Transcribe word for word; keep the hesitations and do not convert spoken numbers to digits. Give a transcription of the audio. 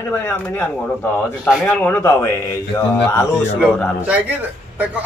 Ini ini kan ngono to, ceritane kan ngono to we. Ya halus lur, halus. Saiki teko.